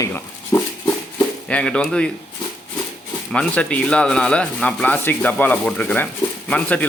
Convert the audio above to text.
என்கிட்ட வந்து மண் சட்டி இல்லாதனால நான் பிளாஸ்டிக் டப்பாவில் போட்டிருக்கிறேன். மண் சட்டியில்.